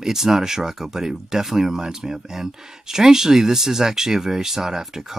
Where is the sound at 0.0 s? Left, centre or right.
Centre.